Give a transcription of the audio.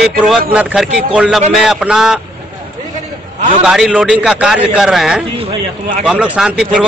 पूर्वक नदखरकी कोलडम में अपना जो गाड़ी लोडिंग का कार्य कर रहे हैं, तो हम लोग शांतिपूर्वक।